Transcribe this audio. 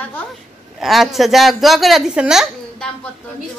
আচ্ছা যাক, দোয়া করে দিছেন না? দাম্পত্য।